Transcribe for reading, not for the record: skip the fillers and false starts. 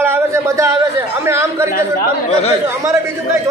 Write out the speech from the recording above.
આવે છે, બધા આવે છે, અમે આમ કરી દઈશું, અમારે બીજું કઈ.